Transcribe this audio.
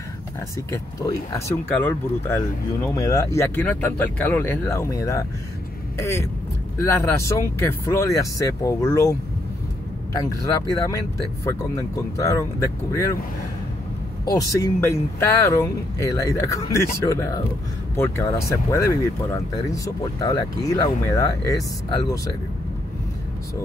Así que hace un calor brutal y una humedad. Y aquí no es tanto el calor, es la humedad. La razón que Florida se pobló tan rápidamente fue cuando encontraron, descubrieron o se inventaron el aire acondicionado. Porque ahora se puede vivir, pero antes era insoportable. Aquí la humedad es algo serio.